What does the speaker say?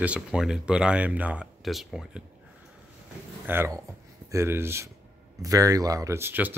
Disappointed, but I am not disappointed at all. It is very loud. It's just